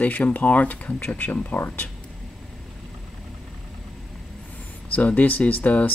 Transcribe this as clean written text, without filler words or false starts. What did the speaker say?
Part, contraction part. So this is the